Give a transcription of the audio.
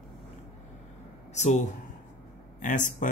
So as per